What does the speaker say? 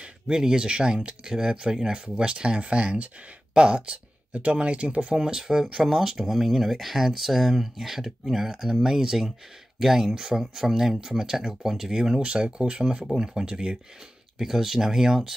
Really is a shame for, you know, for West Ham fans, but a dominating performance from Arsenal. I mean, you know, it had you know, an amazing game from them from a technical point of view, and also, of course, from a footballing point of view, because, you know, he